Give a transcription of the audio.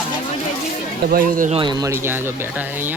તો ભાઈ તો જો અહીંયા મળી ગયા, જો બેઠા છે અહીંયા.